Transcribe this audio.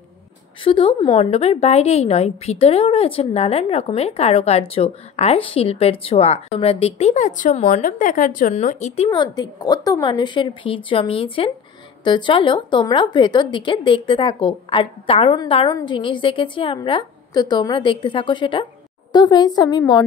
শুধু মণ্ডপের বাইরেই নয়, ভিতরেও রয়েছে নানান রকমের কারুকার্য আর শিল্পের ছোঁয়া। তোমরা দেখতেই পাচ্ছ মণ্ডপ দেখার জন্য ইতিমধ্যে কত মানুষের ভিড় জমিয়েছেন। তো চলো তোমরাও ভেতর দিকে দেখতে থাকো, আর দারুণ দারুণ জিনিস দেখেছি আমরা, তো তোমরা দেখতে থাকো সেটা। তো ফ্রেন্ডস, আমি